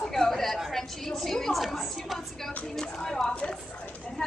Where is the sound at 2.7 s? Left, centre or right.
Centre.